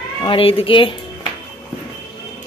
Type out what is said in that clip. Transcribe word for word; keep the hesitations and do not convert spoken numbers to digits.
আর এইদিকে।